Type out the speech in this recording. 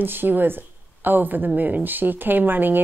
She was over the moon. She came running.